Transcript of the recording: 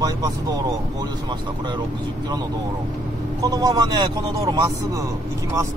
バイパス道路合流しました。これ60キロの道路。このままね、この道路まっすぐ行きます。